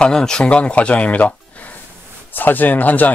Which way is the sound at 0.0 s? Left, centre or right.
Centre.